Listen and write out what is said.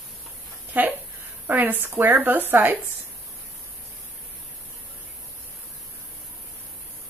Okay, we're going to square both sides.